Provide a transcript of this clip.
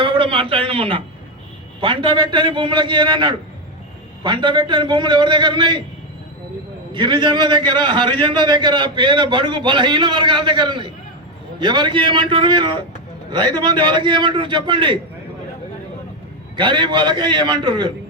కూడా మాట్లాడిన మొన్న, పంట పెట్టని భూములకి ఏనన్నాడు. పంట పెట్టని భూములు ఎవరి దగ్గర ఉన్నాయి? గిరిజనుల దగ్గర, హరిజనుల దగ్గర, పేద బడుగు బలహీన వర్గాల దగ్గర ఉన్నాయి. ఎవరికి ఏమంటారు మీరు? రైతు బంధు ఎవరికి ఏమంటారు చెప్పండి? గరీబ్ వాళ్ళకే ఏమంటారు మీరు?